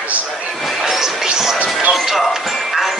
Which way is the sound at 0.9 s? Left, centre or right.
Centre.